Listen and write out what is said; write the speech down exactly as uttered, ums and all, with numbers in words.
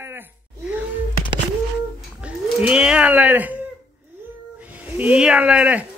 यहाँ रे, यहाँ रे।